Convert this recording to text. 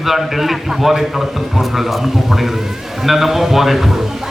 தான் டெல்லிக்கு போதை கடத்தல் பொருட்கள் அனுப்பப்படுகிறது. என்னென்னமோ போதைப் பொருள்.